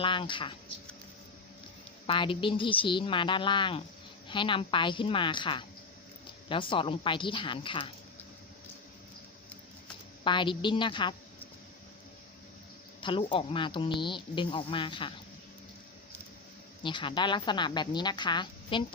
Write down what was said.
ล่างค่ะ ปลายริบบิ้นที่ชี้มาด้านล่าง ให้นำปลายขึ้นมาค่ะ แล้วสอดลงไปที่ฐานค่ะ ปลายริบบิ้นนะคะ ทะลุออกมาตรงนี้ดึงออกมาค่ะ เนี่ยค่ะ ได้ลักษณะแบบนี้นะคะ เส้น